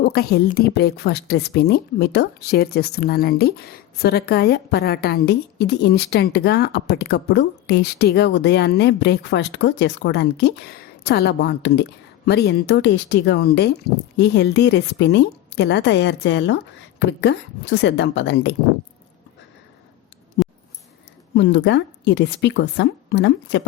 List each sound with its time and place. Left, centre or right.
0.0 s speech: left
20.4 s a sound: left
21.3 s speech: left